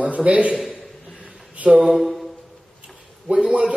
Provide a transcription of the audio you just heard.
Information. So what you want to